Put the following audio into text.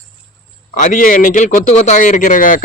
அதிக எண்ணிக்கையில் கொத்து கொத்தாக இருக்கிற.